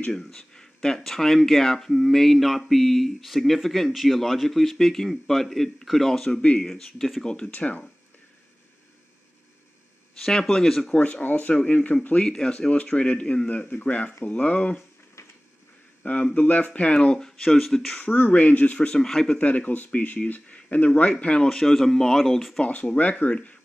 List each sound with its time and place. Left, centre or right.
0.1 s speech: centre
7.2 s speech: centre
10.5 s speech: centre
11.0 s speech: left
16.0 s speech: left; by 18.0 s centre
18.0 s speech: left
18.9 s speech: centre
19.3 s speech: left
21.5 s speech: centre
22.6 s speech: left